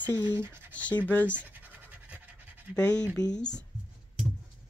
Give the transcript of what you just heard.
See Sheba's babies.